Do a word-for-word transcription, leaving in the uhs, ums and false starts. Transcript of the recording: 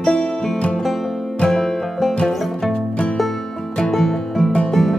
(no speech)